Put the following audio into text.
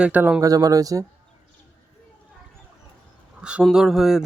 একটা লঙ্কা জমা রয়েছে, খুব সুন্দর হয়ে।